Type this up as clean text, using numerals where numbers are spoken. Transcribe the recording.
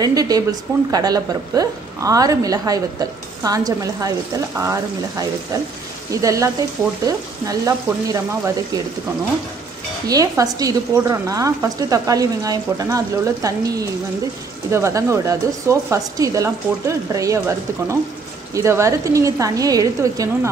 2 table spoon கடலைப்பருப்பு, 6 மிளகாய் வத்தல், காஞ்ச மிளகாய் வத்தல், 6 மிளகாய் வத்தல், இதெல்லாத்தையும் போட்டு நல்லா பொன்னிறமாக வதக்கி எடுத்துக்கணும். ஏன் ஃபஸ்ட்டு இது போடுறோன்னா, ஃபஸ்ட்டு தக்காளி வெங்காயம் போட்டோன்னா அதில் உள்ள தண்ணி வந்து இதை வதங்க விடாது. ஸோ ஃபஸ்ட்டு இதெல்லாம் போட்டு ட்ரையாக வறுத்துக்கணும். இதை வறுத்து நீங்கள் தனியாக எடுத்து வைக்கணும்னு.